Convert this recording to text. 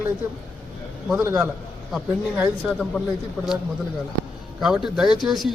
అయితే మొదలు కాల, ఆ పెండింగ్ 5% పనులు అయితే ఇప్పటిదాకా మొదలు కాల. కాబట్టి దయచేసి.